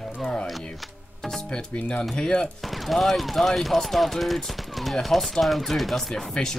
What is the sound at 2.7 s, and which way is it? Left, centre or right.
Speech, centre.